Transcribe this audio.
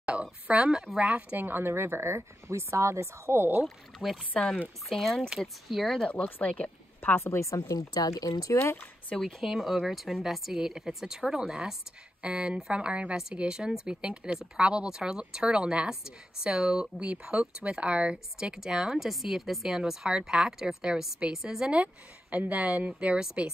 From rafting on the river, we saw this hole with some sand that's here that looks like it possibly something dug into it. So we came over to investigate if it's a turtle nest. And from our investigations, we think it is a probable turtle nest. So we poked with our stick down to see if the sand was hard packed or if there was spaces in it. And then there were spaces.